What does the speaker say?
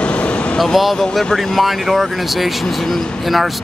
Of all the liberty-minded organizations in our